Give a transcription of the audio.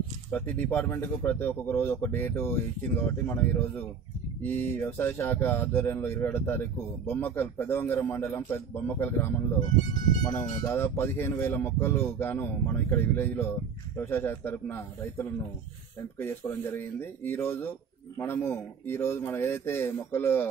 ప్రతి డిపార్ట్మెంట్కు ప్రతి ఒక్కొక్క రోజు ఒక డేటు ఇచ్చింది కాబట్టి మనం ఈరోజు ఈ వ్యవసాయ శాఖ ఆధ్వర్యంలో 27వ తారీఖు బొమ్మకల్ పెద్దవంగర మండలం బొమ్మకల్ గ్రామంలో మనం దాదాపు 15,000 మొక్కలు గాను మనం ఇక్కడ విలేజ్లో వ్యవసాయ శాఖ తరఫున రైతులను ఎంపిక చేసుకోవడం జరిగింది. ఈరోజు మనం ఏదైతే మొక్కలు